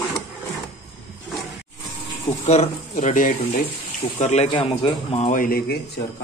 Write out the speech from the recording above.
Cooker ready ആയിട്ടുണ്ട്. കുക്കറിലേക്ക് നമുക്ക് മാവ് അതിലേക്ക് ചേർക്കാം.